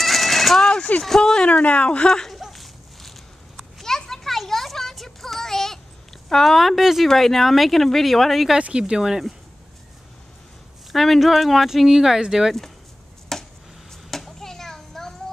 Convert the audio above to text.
Oh, she's pulling her now. Jessica, you're going to pull it. Oh, I'm busy right now. I'm making a video. Why don't you guys keep doing it? I'm enjoying watching you guys do it. Okay, now no more.